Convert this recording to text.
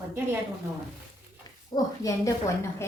ഒറ്റയടിയായിട്ട് കൊണ്ടുപോകണം. ഓ എന്റെ പൊന്നോ.